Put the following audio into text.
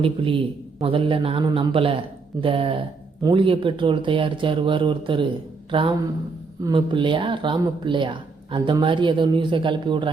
புலி முதல்ல நானும் நம்பலை. இந்த மூலிகை பெட்ரோல் தயாரிச்சார் ஒருத்தர், ராம பிள்ளையா அந்த மாதிரி ஏதோ நியூஸை கிளப்பி விட்றாங்க.